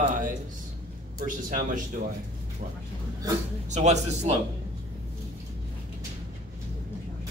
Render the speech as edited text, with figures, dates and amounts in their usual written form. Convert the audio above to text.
Rise versus how much do I run? So what's the slope?